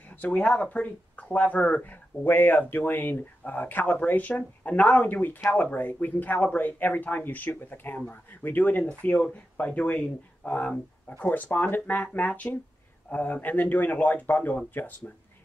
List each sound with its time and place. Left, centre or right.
0.1 s speech: centre